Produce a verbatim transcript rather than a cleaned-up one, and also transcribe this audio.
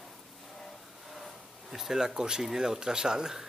Esta es la cocina y la otra sala.